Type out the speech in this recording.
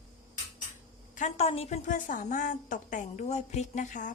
ขั้นตอนนี้เพื่อนๆสามารถตกแต่งด้วยพริกนะคะ